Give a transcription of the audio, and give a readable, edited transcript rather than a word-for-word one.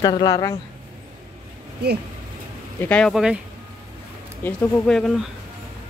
Terlarang. Iya. Ya kayak apa kayak? Ya itu kuku ya kena.